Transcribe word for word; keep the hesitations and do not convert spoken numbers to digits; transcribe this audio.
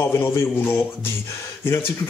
nove nove uno D. Innanzitutto